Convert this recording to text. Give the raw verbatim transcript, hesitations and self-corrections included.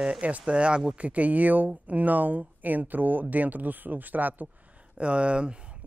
Esta água que caiu não entrou dentro do substrato. Uh,